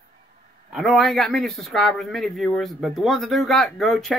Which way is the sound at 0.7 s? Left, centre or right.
Centre.